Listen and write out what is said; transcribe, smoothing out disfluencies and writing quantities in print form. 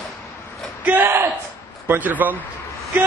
Kut! Vond je ervan?